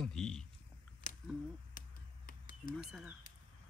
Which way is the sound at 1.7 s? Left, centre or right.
Left.